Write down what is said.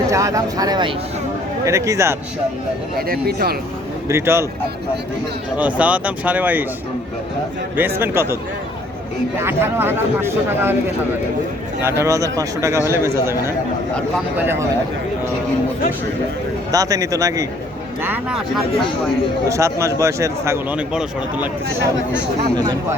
চা দাম 22.5। এটা কি জাত? এটা বিটল। ব্রিটল। ও, চাওয়া দাম 22.5। বেচবেন কত? 18,500 টাকা হলে বেচা যাবে। 18,500 টাকা হলে বেচা যাবে না? আর কম করলে হবে না। দাঁতে নিত নাকি? না না, 7 মাস বয়স। তো 7 মাস বয়সের ছাগল, অনেক বড় সড়ো তো লাগতেছে। 7 মাস বয়স।